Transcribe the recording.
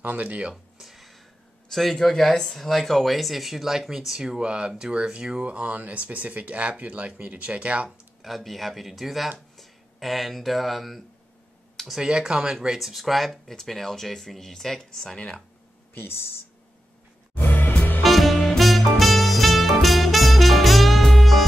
On the deal. So there you go, guys. Like always, if you'd like me to do a review on a specific app you'd like me to check out, I'd be happy to do that. And so yeah, comment, rate, subscribe. It's been LJ for Uniji Tech, signing out. Peace.